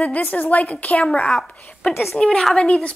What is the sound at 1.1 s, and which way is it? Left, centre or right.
Speech, centre.